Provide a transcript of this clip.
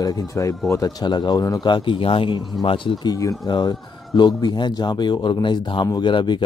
खिंचवाई, बहुत अच्छा लगा। उन्होंने कहा कि यहाँ हिमाचल की लोग भी हैं जहाँ पे ऑर्गेनाइज धाम वगैरह भी।